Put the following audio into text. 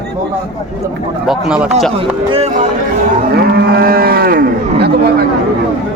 বকনা বাচ্চা।